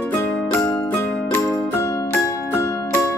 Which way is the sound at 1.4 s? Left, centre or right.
Left.